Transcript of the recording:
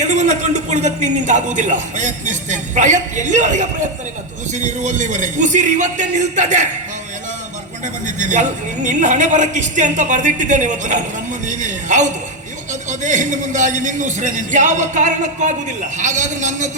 ಗೆಲುವನ್ನು ಕಂಡುಕೊಳ್ಳುವುದಕ್ಕೆ ನಿನ್ನಿಂದ ಆಗುವುದಿಲ್ಲ. ಪ್ರಯತ್ನಿಸ್ತೇನೆ. ಪ್ರಯತ್ನ ಎಲ್ಲಿವರೆಗೆ ಪ್ರಯತ್ನ ನಿನ್ನದು? ಉಸಿರಿರುವಲ್ಲಿವರೆಗೆ. ಉಸಿರು ಇವತ್ತೇ ನಿಲ್ತದೆ. ನಾವು ಎಲ್ಲ ಬರ್ಕೊಂಡೇ ಬಂದಿದ್ದೇನೆ. ನಿನ್ನ ಹಣೆ ಬರಕ್ಕೆ ಇಷ್ಟೇ ಅಂತ ಬರೆದಿಟ್ಟಿದ್ದೇನೆ ಇವತ್ತು ನಾನು. ಬ್ರಹ್ಮ ನೀನೇ. ಹೌದು. ಅದೇ ಹಿಂದೆ ಮುಂದಾಗಿ ನಿನ್ನ ಉಸಿರೇ ನಿಂತು. ಯಾವ ಕಾರಣಕ್ಕೂ ಆಗುವುದಿಲ್ಲ. ಹಾಗಾದ್ರೆ ನನ್ನದು.